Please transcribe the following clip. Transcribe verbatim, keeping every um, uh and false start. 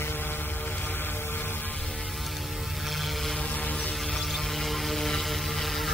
(no speech)